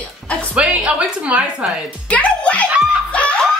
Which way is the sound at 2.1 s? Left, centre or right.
Centre.